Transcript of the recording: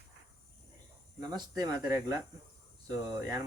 ನಮಸ್ತೆ ಮಾತೆರೆಗ್ಲ. ಸೊ ಯಾನ್.